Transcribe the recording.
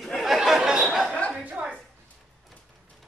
Your choice.